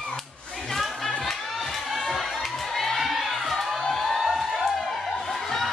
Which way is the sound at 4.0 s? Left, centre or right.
Centre.